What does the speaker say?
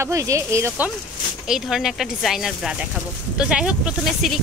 এই যে এইরকম এই ধরনের একটা ডিজাইনার ব্রা দেখাবো। তো যাই হোক, প্রথমে।